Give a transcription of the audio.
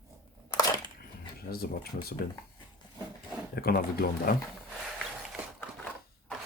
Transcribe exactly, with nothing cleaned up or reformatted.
Dobrze, zobaczmy sobie, jak ona wygląda.